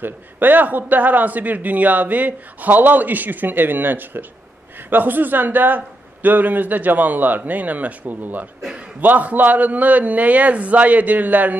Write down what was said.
Və yaxud da hər hansı bir dünyavi halal iş üçün evindən çıxır. Və xüsusən də dövrümüzdə cavanlar nə ilə məşğuldurlar? Vaxtlarını nəyə zay edirlər?